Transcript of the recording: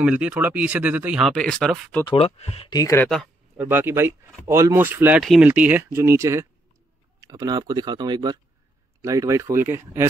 मिलती है। थोड़ा पीछे दे देते यहाँ पे इस तरफ तो थोड़ा ठीक रहता। और बाकी भाई ऑलमोस्ट फ्लैट ही मिलती है जो नीचे है। अपना आपको दिखाता हूँ एक बार लाइट वाइट खोल के।